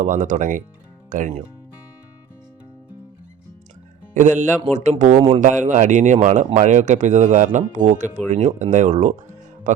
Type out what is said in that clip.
വന്ന് തുടങ്ങി കഴിഞ്ഞു. ഇതെല്ലാം ഒട്ടും പൂവും ഉണ്ടായിരുന്ന അഡീനിയമാണ്. മഴയൊക്കെ പെയ്തത് കാരണം പൂവൊക്കെ പൊഴിഞ്ഞു എന്നേ ഉള്ളൂ.